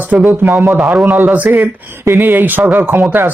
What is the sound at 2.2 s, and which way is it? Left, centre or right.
Speech, right.